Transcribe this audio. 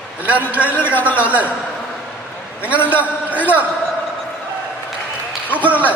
എല്ലാവരും ട്രെയിലർ കണ്ടല്ലോ അല്ലേ? എങ്ങനെയുണ്ട് ട്രെയിലർ? സൂപ്പർ അല്ലേ?